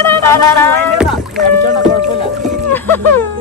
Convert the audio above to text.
അടിച്ചോട്ടെ, കുഴപ്പമില്ല.